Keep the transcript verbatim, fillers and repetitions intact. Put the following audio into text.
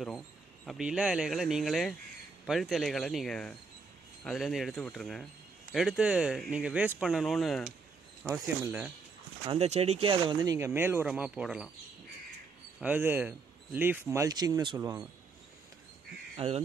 அப்படி இல்லாத இலைகளை நீங்களே பழுத்த இலைகளை நீங்கள் அதுலேருந்து எடுத்து விட்டுருங்க. எடுத்து நீங்கள் வேஸ்ட் பண்ணணும்னு அவசியம் இல்லை. அந்த செடிக்கே அதை வந்து நீங்கள் மேல் உரமாக போடலாம். அதாவது லீஃப் மல்ச்சிங்னு சொல்லுவாங்க. அது வந்து.